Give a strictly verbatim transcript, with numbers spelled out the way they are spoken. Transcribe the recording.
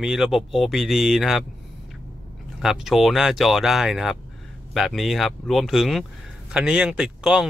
มีระบบ โอ บี ดี นะครับ ครับโชว์หน้าจอได้นะครับ แบบนี้ครับ รวมถึงคันนี้ยังติดกล้อง